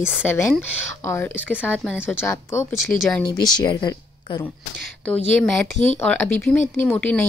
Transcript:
7 और इसके साथ मैंने सोचा आपको पिछली जर्नी भी शेयर करूं। तो ये मैं थी और अभी भी मैं इतनी मोटी नहीं।